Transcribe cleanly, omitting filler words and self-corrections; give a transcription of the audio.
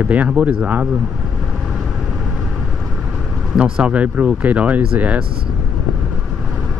Bem arborizado. Dá um salve aí pro Queiroz ES.